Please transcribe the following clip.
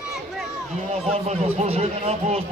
Bila borba zaslužuje jedan aplauz.